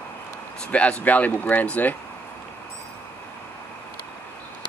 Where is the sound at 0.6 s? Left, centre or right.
Centre.